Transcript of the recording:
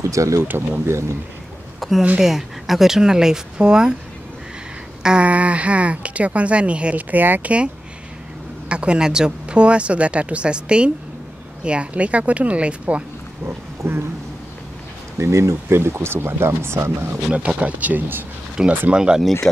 Kuja leo utamwambia nini? Kumwombea akuwe tu na life poa. Aha, kitu ya kwanza ni health yake, akuwe na job poa so that atu sustain. Yeah, like akuwe tu na life poa. Wow, cool. Ni nini upendi kuhusu madam sana unataka change? Tunasemanga nika.